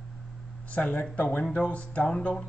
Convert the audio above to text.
Select the Windows download